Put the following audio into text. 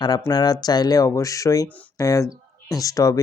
আর আপনারা চাইলে অবশ্যই স্ট্রবেরি।